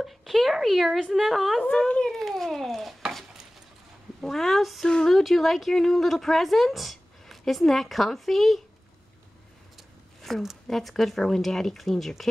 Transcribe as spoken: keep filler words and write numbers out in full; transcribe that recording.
Carrier. Isn't that awesome? Look at it. Wow, Sulu, do you like your new little present? Isn't that comfy? For, that's good for when Daddy cleans your kitchen.